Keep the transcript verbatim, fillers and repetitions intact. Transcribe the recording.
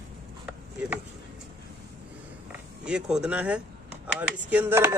ये देखिए, ये खोदना है और इसके अंदर अगर।